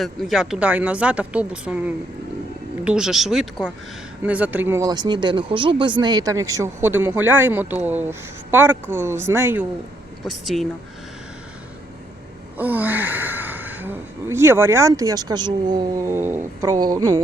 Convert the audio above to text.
Я туди і назад автобусом дуже швидко, не затримувалась, ніде не ходжу без неї. Там, якщо ходимо, гуляємо, то в парк з нею постійно. Ой. Є варіанти, я ж кажу, про, ну,